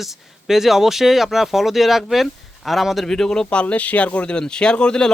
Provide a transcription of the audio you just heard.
পেজে অবশ্যই আপনারা ফলো দিয়ে রাখবেন, আর আমাদের ভিডিওগুলো পারলে শেয়ার করে দেবেন। শেয়ার করে দিলে।